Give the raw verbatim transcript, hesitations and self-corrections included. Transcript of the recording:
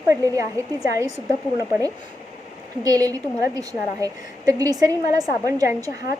पडलेली आहे ती जाळीसुद्धा पूर्णपणे गेलेली तुम्हाला दिसणार आहे. तर ग्लिसरीनवाला साबण ज्यांचे हात